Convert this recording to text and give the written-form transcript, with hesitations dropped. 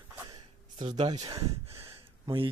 Страждають мої.